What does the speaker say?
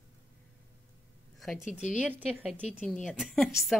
Хотите верьте, хотите нет.